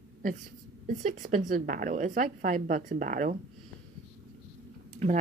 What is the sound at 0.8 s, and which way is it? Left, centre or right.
A woman's voice, right.